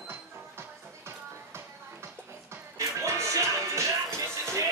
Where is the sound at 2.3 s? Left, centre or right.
Right.